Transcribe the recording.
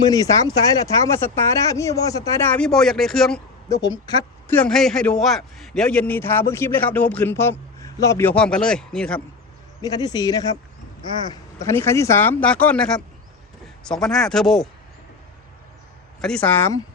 มือนี่สามสายแล้วถามว่าสตาร์ด้ามีบอสตาร์ด้ามีบออยากได้เครื่องเดี๋ยวผมคัดเครื่องให้ดูว่าเดี๋ยวเย็นนี้ทาเบิ้งคลิปเลยครับเดี๋ยวผมขึ้นพร้อมรอบเดียวพร้อมกันเลยนี่ครับ นี่คันที่สี่นะครับ แต่คันนี้คันที่สามดากอนนะครับ2,500เทอร์โบ คันที่สาม